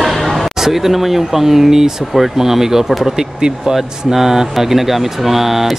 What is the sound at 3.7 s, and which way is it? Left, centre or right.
Speech, centre.